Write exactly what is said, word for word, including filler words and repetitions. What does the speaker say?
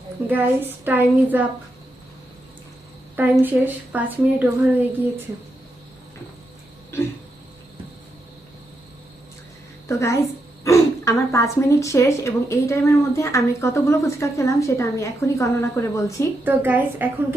Guys, time is up, time শেষ, পাঁচ minute over হয়ে গিয়েছে। তো গাইস, আমার পাঁচ মিনিট শেষ এবং এই টাইমের মধ্যে আমি কতগুলো ফুচকা খেলাম সেটা আমি এখনই গণনা করে বলছি। তো গাইস, এখন।